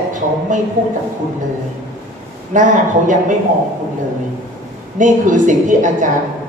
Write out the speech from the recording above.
เขาไม่พูดกับคุณเลย หน้าเขายังไม่มองคุณเลย นี่คือสิ่งที่อาจารย์